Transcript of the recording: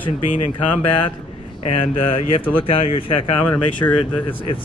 Being in combat, and you have to look down at your tachometer and make sure it's